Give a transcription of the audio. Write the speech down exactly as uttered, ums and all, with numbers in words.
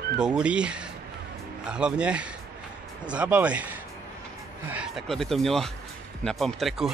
Boulí a hlavně zábavy. Takhle by to mělo na pump tracku.